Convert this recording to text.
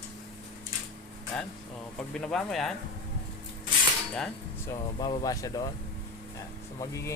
Yan. So, pag binaba mo yan, yan. So, bababa siya doon. Yan. So, magiging